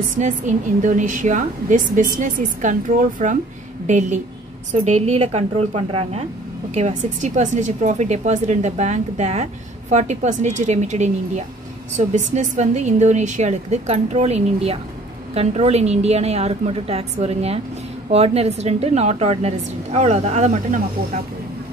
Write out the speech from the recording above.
Business in Indonesia. This business is control from Delhi. So டெல்லியில் control பண்ணுறாங்க, ஓகேவா? 60% profit deposit in the bank there, 40% remitted in India. So business வந்து இந்தோனேஷியாவில் இருக்குது, control in India. Control in Indiana யாருக்கு மட்டும் tax வருங்க? Ordinary resident, not ordinary resident, அவ்வளோதான். அதை மட்டும் நம்ம போட்டால் போதும்.